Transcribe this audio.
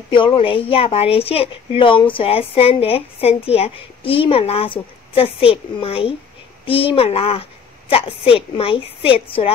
ပြောလို့လည်းရပါတယ်ရှင်။ ลอง ဆိုတာစမ်းတယ်စမ်းကြည့်ရပြီးမလားဆို จะเสร็จไหม ပြီးမလား จะเสร็จไหม เสร็จဆိုတာ။